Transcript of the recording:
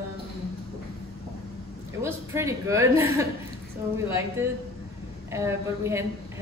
It was pretty good, so we liked it, but we